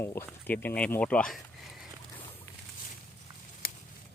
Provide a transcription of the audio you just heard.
เก็บยังไงหมดวะ